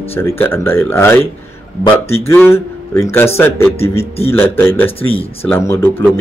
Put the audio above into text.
Syarikat anda LI. Bab 3, ringkasan aktiviti latihan industri selama 20